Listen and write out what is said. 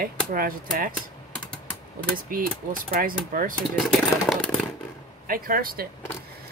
Barrage attacks. Will Spryzen burst or just get out of it? I cursed it.